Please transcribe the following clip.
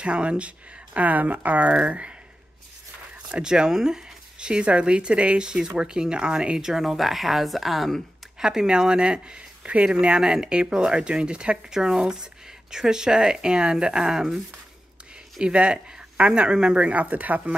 Challenge are Joan. She's our lead today. She's working on a journal that has Happy Mail in it. Creative Nana and April are doing detective journals. Trisha and Yvette, I'm not remembering off the top of my